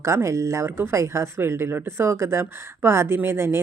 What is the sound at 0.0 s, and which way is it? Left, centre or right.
Speech, right.